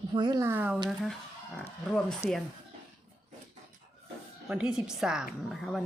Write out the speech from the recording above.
หวยลาวนะคะ รวมเซียน วันที่ 13 นะคะวัน